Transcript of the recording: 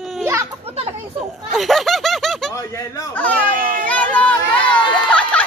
Iyakap mo talaga yung suka. Oh, yellow. Oh, yellow!